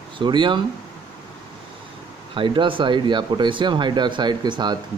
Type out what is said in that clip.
Sodium hydroxide या potassium hydroxide के साथ।